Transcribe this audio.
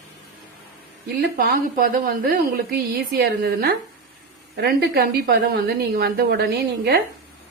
இல்லை பாகு பதம் வந்து உங்களுக்கு ஈஸியாக இருந்ததுன்னா 2 கம்பி பதம் வந்து நீங்கள் வந்த உடனே நீங்கள்.